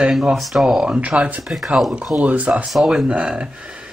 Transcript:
Stained glass door and tried to pick out the colours that I saw in there.